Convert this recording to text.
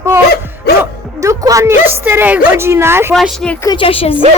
Po no, dokładnie 4 godzinach właśnie Kycia się zjadła.